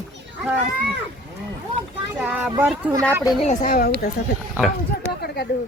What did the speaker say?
હા, બરથું ને આપણે નીલે સાવા ઉતા સફેદ. જો ટોકર કાઢું.